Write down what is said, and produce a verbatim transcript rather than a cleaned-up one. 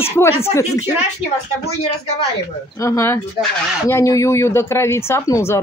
Скользко. Я после вчерашнего с тобой не разговариваю. Ага. Ну, давай, ладно. Няню Юю до крови цапнул за.